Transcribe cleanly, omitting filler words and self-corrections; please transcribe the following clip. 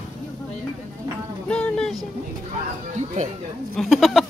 No. You pay.